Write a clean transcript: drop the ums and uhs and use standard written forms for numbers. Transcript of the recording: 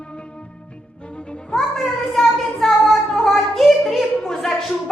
Хопилися один за одного, дід ріпку за чуб.